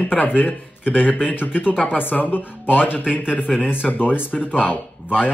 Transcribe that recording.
Para ver que de repente o que tu tá passando pode ter interferência do espiritual. Vai.